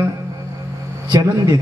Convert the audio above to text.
चलन.